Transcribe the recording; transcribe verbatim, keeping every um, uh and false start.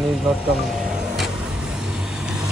Is not coming.